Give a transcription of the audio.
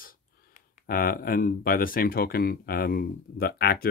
And by the same token, the